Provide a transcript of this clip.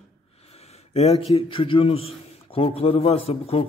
Eğer ki çocuğunuz korkuları varsa bu korku